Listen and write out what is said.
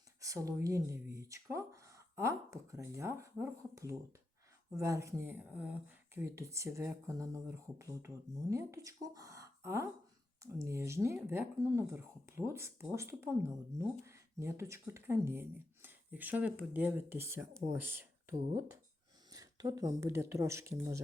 Солов'їне вічко, а по краях верхоплут. У верхній квіточці виконано верхоплут одну ниточку, а в нижній виконано верхоплут з поступом на одну ниточку тканини. Якщо ви подивитеся ось тут, тут вам буде трошки, може,